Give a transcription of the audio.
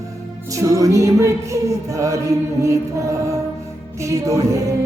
주님을 기다립니다. 기도의.